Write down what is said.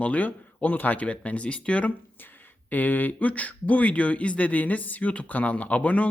Oluyor. Onu takip etmenizi istiyorum. 3. Bu videoyu izlediğiniz YouTube kanalına abone olun.